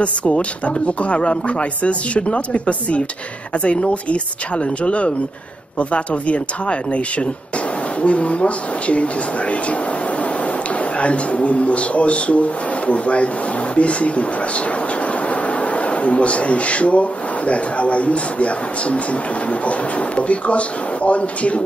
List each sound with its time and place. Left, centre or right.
0.0 s speech: left
11.0 s speech: left
15.2 s speech: left